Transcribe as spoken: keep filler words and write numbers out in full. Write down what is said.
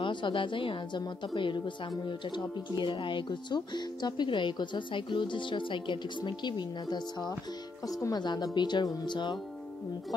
सदा चाहिँ आज म तपाईँहरूको सामु एउटा टपिक लिएर आएको छु। टपिक रहेको छ साइकोलोजिस्ट र साइकियाट्रिक्समा के भिन्नता छ, कसकोमा जाँदा बेटर हुन्छ।